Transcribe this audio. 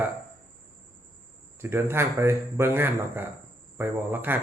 สิเดินทางไปเบิ่งงานแล้วก็ไปบอกราคา